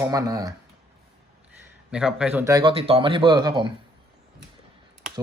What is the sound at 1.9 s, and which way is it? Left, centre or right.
A man's voice, centre.